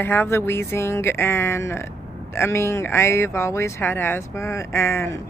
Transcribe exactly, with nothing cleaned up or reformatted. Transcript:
I have the wheezing, and I mean, I've always had asthma, and